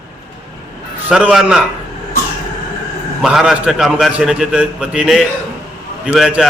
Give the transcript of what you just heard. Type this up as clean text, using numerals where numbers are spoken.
सर्वांना महाराष्ट्र कामगार सेनेच्या वतीने दिवाळीच्या.